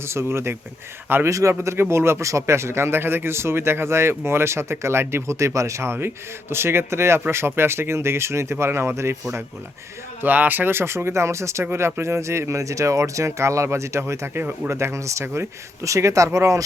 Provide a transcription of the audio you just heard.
ছবিগুলো দেখবেন। আর বিশেষ করে আপনাদেরকে বলবো আপনার শপে আসেন, কারণ দেখা যায় কিছু ছবি দেখা যায় মোবাইলের সাথে লাইট ডিপ হতেই পারে, স্বাভাবিক। তো সেক্ষেত্রে আপনারা শপে আসলে কিন্তু দেখে শুনে নিতে পারেন আমাদের এই প্রোডাক্টগুলো। তো আশা করি সবসময় কিন্তু আমরা চেষ্টা করি আপনার জন্য যে মানে যেটা অরিজিনাল কালার বা যেটা হয়ে থাকে ওটা দেখানোর চেষ্টা করি। তো সেক্ষেত্রে তারপরে।